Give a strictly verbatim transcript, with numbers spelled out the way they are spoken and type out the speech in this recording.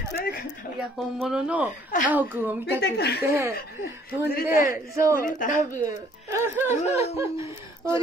いや、本物の青くんを見たくって、ほんで、そう、多分。ほん。